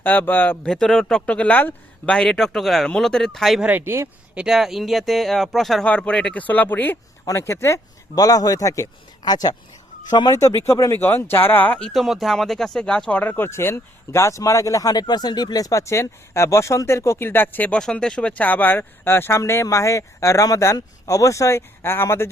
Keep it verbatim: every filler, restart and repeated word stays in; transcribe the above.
ভেতরেও টকটকে লাল, বাইরে টকটকে লাল। মূলত এটা থাই ভ্যারাইটি। এটা ইন্ডিয়াতে প্রসার হওয়ার পরে এটাকে সোলাপুরি অনেক ক্ষেত্রে বলা হয়ে থাকে। আচ্ছা, সম্মানিত বৃক্ষপ্রেমীগণ, যারা ইতোমধ্যে আমাদের কাছে গাছ অর্ডার করছেন, গাছ মারা গেলে hundred percent replace পাচ্ছেন। বসন্তের কোকিল ডাকছে, বসন্তের শুভেচ্ছা। আবার সামনে মাহে রমাদান, অবশ্যই আমাদের।